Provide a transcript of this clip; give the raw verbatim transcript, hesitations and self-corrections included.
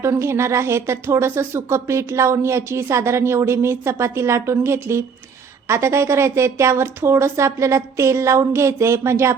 लाटून घेणार आहे. तर थोडंसं सुकं पीठ लावून याची साधारण एवढी मी चपाती लाटून घेतली. आता काय करायचं आहे, त्यावर थोडंसं आपल्याला तेल लावून घ्यायचं आहे, म्हणजे.